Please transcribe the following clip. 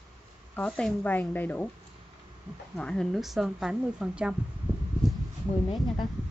Có tem vàng đầy đủ. Ngoại hình nước sơn 80%. 10 m nha các anh.